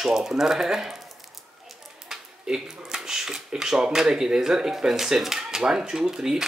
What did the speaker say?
Sharpener है, एक sharpener, एक इरेजर, एक पेंसिल। 1 2 3।